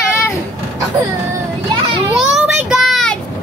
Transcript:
Yeah! Oh my God!